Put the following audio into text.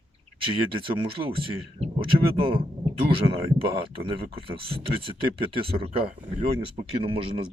Чи є для цього можливості? Очевидно, дуже навіть багато невикористаних, з 35-40 мільйонів спокійно можна.